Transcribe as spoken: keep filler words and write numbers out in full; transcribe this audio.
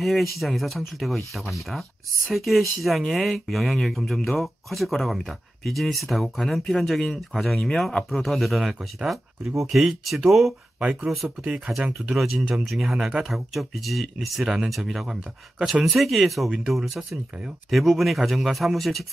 해외 시장에서 창출되고 있다고 합니다. 세계 시장의 영향력이 점점 더 커질 거라고 합니다. 비즈니스 다국화는 필연적인 과정이며 앞으로 더 늘어날 것이다. 그리고 게이츠도 마이크로소프트의 가장 두드러진 점 중에 하나가 다국적 비즈니스라는 점이라고 합니다. 그러니까 전 세계에서 윈도우를 썼으니까요. 대부분의 가정과 사무실 책상